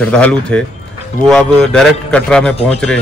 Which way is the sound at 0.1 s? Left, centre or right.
Centre.